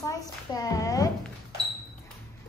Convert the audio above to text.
Size bed.